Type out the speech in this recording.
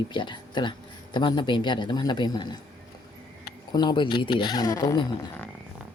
ပြတ်တယ်တလား။ဒီမှာနှစ်ပင်ပြတ်တယ်ဒီမှာနှစ်ပင်မှန်တယ်ခုနောက်ပိတ်လေးတည်တယ်မှန်တယ်သုံးပင်မှန်တယ်။